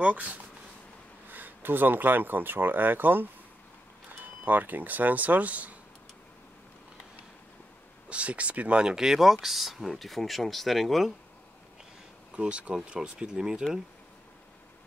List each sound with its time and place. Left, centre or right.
0.0 s speech: right
8.1 s speech: right; by 11.1 s centre
12.3 s speech: right